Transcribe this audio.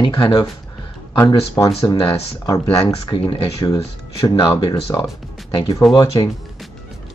Any kind of unresponsiveness or blank screen issues should now be resolved. Thank you for watching.